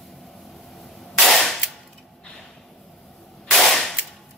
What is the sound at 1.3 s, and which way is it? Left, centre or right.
Cap gun, centre.